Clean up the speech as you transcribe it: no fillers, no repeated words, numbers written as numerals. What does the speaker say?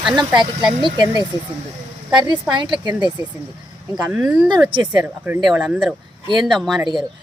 అన్నం ప్యాకెట్లు అన్నీ కింద వేసేసింది, కర్రీస్ పాయింట్లు కింద వేసేసింది. ఇంకా అందరూ వచ్చేసారు, అక్కడ ఉండే వాళ్ళందరూ. ఏందమ్మా అని అడిగారు.